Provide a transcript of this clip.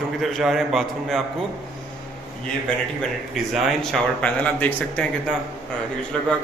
की तरफ जा रहे हैं। बाथरूम में आपको ये vanity design, shower panel आप देख सकते हैं कितना ह्यूज लगा।